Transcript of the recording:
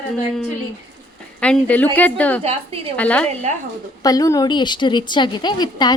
Actually. And look at the ಜಾಸ್ತಿ ಇದೆ ಅಲ್ಲ? ಎಲ್ಲ, ಹೌದು. ಪಲ್ಲು ನೋಡಿ ಎಷ್ಟು ರಿಚ್ ಆಗಿದೆ ವಿತ್.